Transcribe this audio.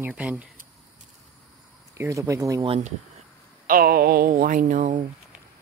Your pen. You're the wiggly one. Oh, I know.